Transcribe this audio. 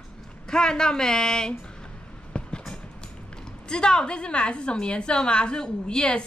看到没？知道我这次买的是什么颜色吗？是午夜。